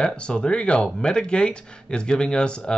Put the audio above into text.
So there you go. Metagate is giving us